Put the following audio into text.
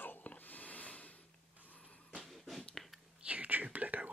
YouTube Lego.